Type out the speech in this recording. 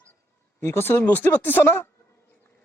কি করছো তুমি বুঝতে পারছিস না?